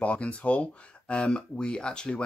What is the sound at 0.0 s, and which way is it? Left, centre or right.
Speech, left.